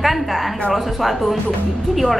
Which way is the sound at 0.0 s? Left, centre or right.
Centre.